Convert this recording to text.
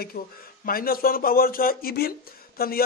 ଲେଖିବ। -1 power 6 even. ତାହେଲେ।